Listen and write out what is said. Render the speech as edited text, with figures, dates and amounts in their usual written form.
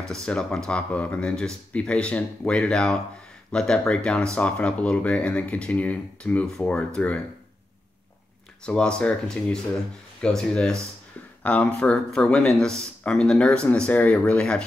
To sit up on top of, and then just be patient, wait it out, let that break down and soften up a little bit, and then continue to move forward through it. So while Sarah continues to go through this, for women, the nerves in this area really have